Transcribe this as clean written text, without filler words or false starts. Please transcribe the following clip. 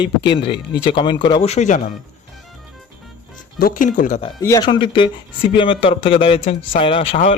এই কেন্দ্রে? নিচে কমেন্ট করে অবশ্যই জানান। দক্ষিণ কলকাতা এই আসনটিতে সিপিএমের তরফ থেকে দাঁড়িয়েছেন সায়রা শাহ।